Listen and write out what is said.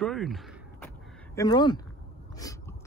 Drone. Imran.